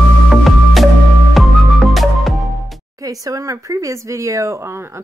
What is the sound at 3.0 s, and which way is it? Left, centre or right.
A woman's voice, right.